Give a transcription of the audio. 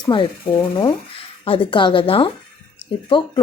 Smell போகணும், அதுக்காக தான். இப்போது.